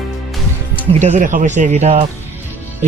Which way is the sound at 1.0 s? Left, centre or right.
Right.